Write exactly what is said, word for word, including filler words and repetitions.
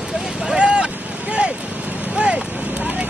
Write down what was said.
Woi, woi.